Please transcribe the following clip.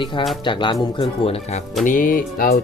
ดีครับจากร้านมุมเครื่องครัวนะครับ วันนี้เรา